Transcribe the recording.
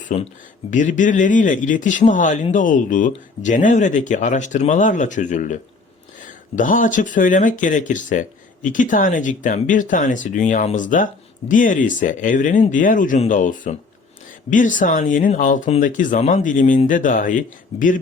Olsun birbirleriyle iletişim halinde olduğu Cenevre'deki araştırmalarla çözüldü. Daha açık söylemek gerekirse iki tanecikten bir tanesi dünyamızda, diğeri ise evrenin diğer ucunda olsun. Bir saniyenin altındaki zaman diliminde dahi.